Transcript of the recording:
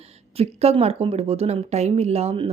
ಕ್ವಿಕ್ಕಾಗಿ ಮಾಡ್ಕೊಂಬಿಡ್ಬೋದು. ನಮ್ಗೆ ಟೈಮ್ ಇಲ್ಲ.